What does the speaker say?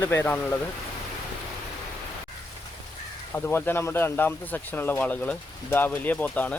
പേരാണുള്ളത്. അതുപോലെ തന്നെ നമ്മുടെ രണ്ടാമത്തെ സെക്ഷനുള്ള വാളകൾ ഇതാ വലിയ പോത്താണ്.